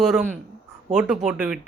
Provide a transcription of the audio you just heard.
ஓட்டு போட்டுவிட்டு.